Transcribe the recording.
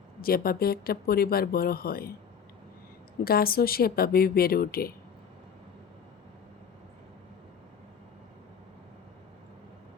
যেভাবে একটা পরিবার বড় হয়, গাছও সেভাবেই বেড়ে ওঠে।